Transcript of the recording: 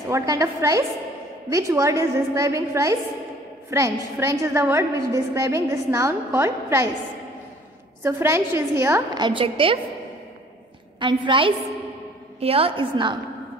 What kind of fries? Which word is describing fries? French. French is the word which describing this noun called fries. So French is here adjective and fries here is noun.